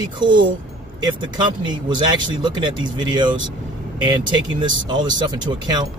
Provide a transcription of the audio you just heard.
Be cool if the company was actually looking at these videos and taking all this stuff into account.